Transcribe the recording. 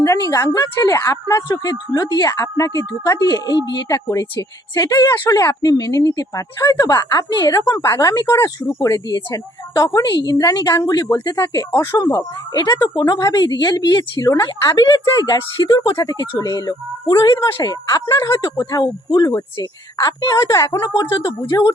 ইন্দ্রাণী গাঙ্গুলির ছেলে আপনার চোখে ধুলো দিয়ে আপনাকে ধোকা দিয়ে এই বিয়েটা করেছে, সেটাই আসলে আপনি মেনে নিতে পারছেন। হয়তোবা আপনি এরকম পাগলামি করা শুরু করে দিয়েছেন। তখনই ইন্দ্রাণী গাঙ্গুলি বলতে থাকে, অসম্ভব, এটা তো কোনোভাবেই রিয়েল বিয়ে ছিল না, আবিরের জায়গায় সিঁদুর কোথা থেকে চলে এলো? পুরোহিত মশাই, আপনার হয়তো কোথাও ভুল হচ্ছে, আপনি হয়তো এখনো পর্যন্ত বুঝে।